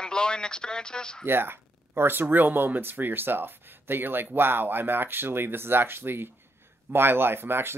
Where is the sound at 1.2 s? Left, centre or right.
Right.